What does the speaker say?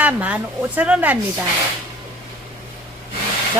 15,000원 합니다.